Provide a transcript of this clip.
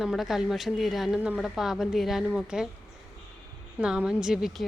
നമ്മുടെ കൽമഷം തീരാനും നമ്മുടെ പാപം തീരാനുമൊക്കെ നാമം ജപിക്കുക.